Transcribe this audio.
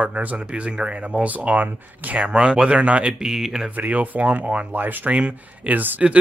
Partners and abusing their animals on camera, whether or not it be in a video form or on live stream, is